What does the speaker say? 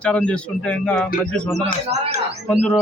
ప్రచారం చేస్తుంటే ఇంకా మంచి స్పందన వస్తుంది. కొందరు.